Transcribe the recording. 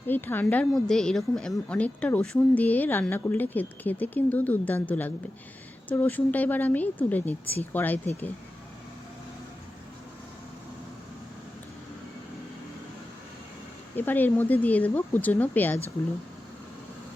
এই ঠান্ডার মধ্যে এরকম অনেকটা রসুন দিয়ে রান্না করলে খেতে কিন্তু দুর্দান্ত লাগবে। তো রসুনটা এবার আমি তুলে নিচ্ছি কড়াই থেকে। এবার এর মধ্যে দিয়ে দেবো কুচনো পেঁয়াজগুলো।